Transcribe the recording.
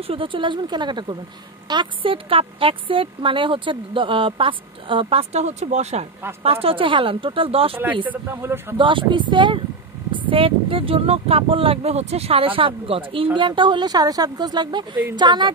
সোজা চলে আসবেন, কেনাকাটা করবেন। এক সেট কাপ, এক সেট মানে হচ্ছে পাঁচটা হচ্ছে বসার, পাঁচটা হচ্ছে হেলান, টোটাল 10 পিস। 10 পিসের সেটের জন্য কাপড় লাগবে হচ্ছে 7.5 গজ। ইন্ডিয়ানটা হলে 7.5 গজ লাগবে, চায়না।